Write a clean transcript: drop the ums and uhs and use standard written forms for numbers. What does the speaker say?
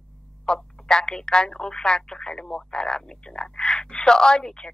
خب دقیقا اون فرد رو خیلی محترم می‌دونن. سوالی که